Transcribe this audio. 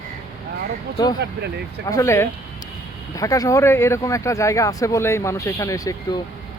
আরো প্রচুর কাঠবিড়ালি। আসলে ঢাকা শহরে এরকম একটা জায়গা আছে বলেই মানুষ এখানে এসে একটু